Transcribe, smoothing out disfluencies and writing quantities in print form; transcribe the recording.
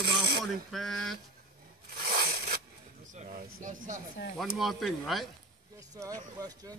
About holding pad. One more thing, right? Yes, sir. I have a question.